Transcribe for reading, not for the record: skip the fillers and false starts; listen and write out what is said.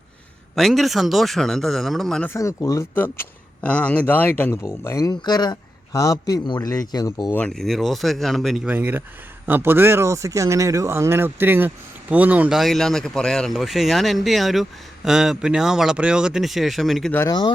ഭയങ്കര സന്തോഷമാണ്. എന്താ നമ്മുടെ മനസ്സങ്ങ് കുളിർത്ത് അങ്ങ് ഇതായിട്ടങ്ങ് പോകും. ഭയങ്കര ഹാപ്പി മൂഡിലേക്ക് അങ്ങ് പോവുകയാണ് ചെയ്യുന്നത്. ഈ റോസൊക്കെ കാണുമ്പോൾ എനിക്ക് ഭയങ്കര, പൊതുവേ റോസയ്ക്ക് അങ്ങനെ ഒത്തിരി അങ്ങ് പൂവൊന്നും ഉണ്ടാകില്ല എന്നൊക്കെ പറയാറുണ്ട്. പക്ഷേ ഞാൻ എന്റെ ആ ഒരു പിന്നെ ആ വളപ്രയോഗത്തിന് ശേഷം എനിക്ക് ധാരാളം.